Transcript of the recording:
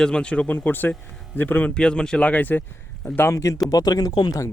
পেঁয়াজ মানুষ রোপণ করছে, যে পরিমাণ পেঁয়াজ মানুষ লাগাইছে, দাম কিন্তু পত্র কিন্তু কম থাকবে।